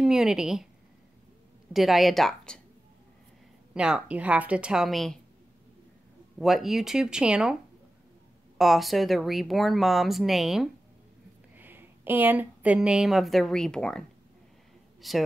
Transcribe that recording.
Community did I adopt? Now, you have to tell me what YouTube channel, also the reborn mom's name, and the name of the reborn. So